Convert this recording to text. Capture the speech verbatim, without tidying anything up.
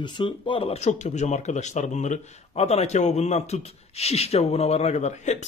Videosu. Bu aralar çok yapacağım arkadaşlar bunları. Adana kebabından tut şiş kebabına varana kadar hepsi.